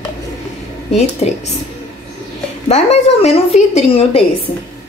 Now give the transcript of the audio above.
E 3. Vai mais ou menos um vidrinho desse.